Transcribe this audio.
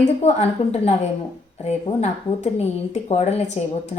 ఎందుకు అనుకుంటున్నావేమో, రేపు నా కూతుర్ని ఇంటి కోడల్ని చేయబోతున్నా.